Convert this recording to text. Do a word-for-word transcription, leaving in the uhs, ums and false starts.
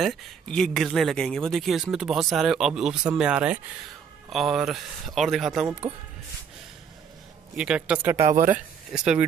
ये गिरने लगेंगे। वो देखिए इसमें तो बहुत सारे अब उपसम में आ रहे हैं। और और दिखाता हूँ आपको, ये कैक्टस का टावर है, इस पर।